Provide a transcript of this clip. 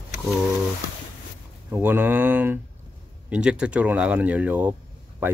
요거는 인젝터 쪽으로 나가는 연료.